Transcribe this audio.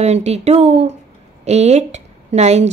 72, 8, 9.